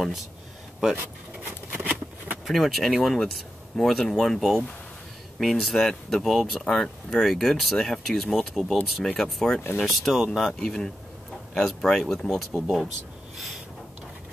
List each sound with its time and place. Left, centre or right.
0.9 s a sound: right
2.4 s speech: centre
12.5 s speech: centre